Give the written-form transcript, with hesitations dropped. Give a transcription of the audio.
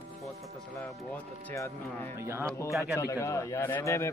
बहुत पता चला, बहुत अच्छे आदमी हैं। यहाँ आपको क्या क्या दिक्कत हुआ? यहाँ रहने में?